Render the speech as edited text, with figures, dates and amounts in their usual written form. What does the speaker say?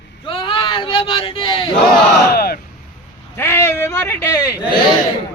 Johar Vemareddy! Jai Vemareddy!